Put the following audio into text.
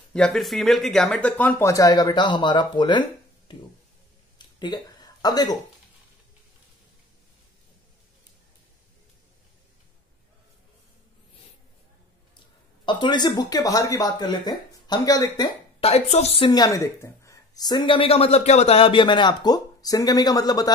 या फिर फीमेल के गैमेट तक कौन पहुंचाएगा बेटा? हमारा पोलन ट्यूब। ठीक है, अब देखो, अब थोड़ी सी बुक के बाहर की बात कर लेते हैं। हम क्या देखते हैं? Types of syngamy देखते हैं। सिनगैमी का मतलब क्या बताया अभी मैंने आपको? सिनगैमी का मतलब बताया।